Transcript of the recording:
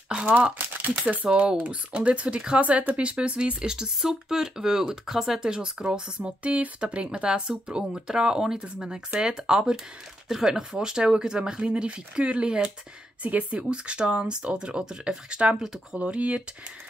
Habe, die sehen so aus. Und jetzt für die Kassette beispielsweise ist das super, weil die Kassette ist auch ein grosses Motiv, da bringt man den super unten dran, ohne dass man ihn sieht. Aber ihr könnt euch vorstellen, wenn man kleinere Figürchen hat, sei jetzt die ausgestanzt oder einfach gestempelt und koloriert,